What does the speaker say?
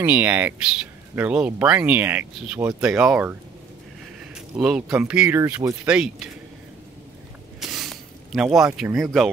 Brainiacs. They're little brainiacs is what they are. Little computers with feet. Now watch him. He'll go